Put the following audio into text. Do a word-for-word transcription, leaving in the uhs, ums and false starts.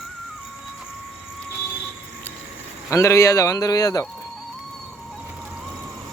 અંદર વ્યા જાઓ, અંદર વ્યા જાઓ.